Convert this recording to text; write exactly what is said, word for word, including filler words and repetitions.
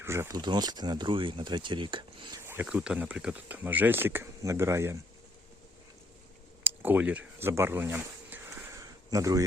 Вже плодоносити на другий, на третій рік. Як тут, наприклад, тут Мажестик набирає колір забарвлення на другий.